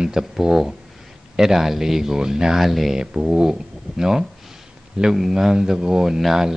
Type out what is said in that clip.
သဘော အဲ့ဒါလေးကိုနားလည်ဖို့နော်။ လုပ်ငန်းသဘောနား